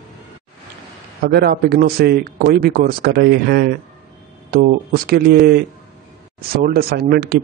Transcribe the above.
अगर आप इग्नू से कोई भी कोर्स कर रहे हैं तो उसके लिए सोल्ड असाइनमेंट की।